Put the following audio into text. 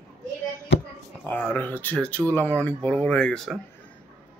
আর হচ্ছে চুল আমার অনেক বড় বড় হয়ে গেছে।